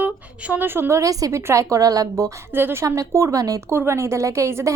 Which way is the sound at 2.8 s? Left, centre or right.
Right.